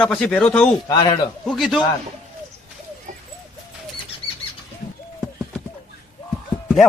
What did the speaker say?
પછી ભેરો થવું. હાર હેડો. શું કીધું? હાર. લે.